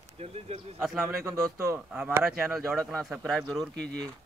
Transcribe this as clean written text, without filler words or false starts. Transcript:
अस्सलाम वालेकुम दोस्तों, हमारा चैनल जौड़ा कलां सब्सक्राइब ज़रूर कीजिए।